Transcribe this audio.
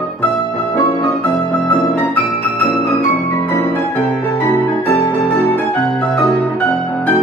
(no speech)